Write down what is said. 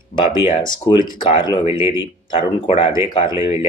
భవ్య స్కూల్కి కారులో వెళ్ళేది. తరుణ్ కూడా అదే కారులో వెళ్ళేవాడు.